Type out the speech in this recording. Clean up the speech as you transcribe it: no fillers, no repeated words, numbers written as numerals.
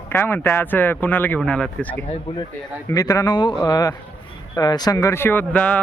काय म्हणताय, आज कुणाला घेऊन आलात कसं काय? बुलेट. मित्रांनो, संघर्ष योद्धा.